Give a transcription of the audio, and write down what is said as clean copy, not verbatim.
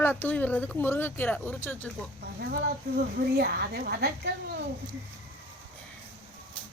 தூவி விடுறதுக்கு முருங்கைக்கீரை உரிச்சு வச்சுருக்கோம். பரவலா தூவ புரிய அதை வதக்கணும்.